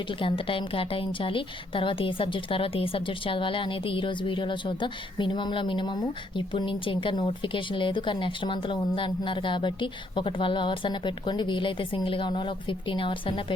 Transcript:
ఎంత టైం కేటాయించాలి, తర్వాత ఏ సబ్జెక్ట్ తర్వాత ఏ సబ్జెక్ట్ చదవాలి అనేది ఈ రోజు వీడియోలో చూద్దాం. మినిమంలో మినిమము ఇప్పుడు నుంచి ఇంకా నోటిఫికేషన్ లేదు, కానీ నెక్స్ట్ మంత్లో ఉంది అంటున్నారు కాబట్టి ఒక 12 అవర్స్ అన్న పెట్టుకోండి. వీలైతే సింగిల్గా ఉన్న వాళ్ళు ఒక 15 అవర్స్ అన్న.